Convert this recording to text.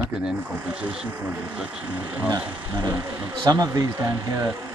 Not get any compensation for the destruction of the No, houses? No. Some of these down here.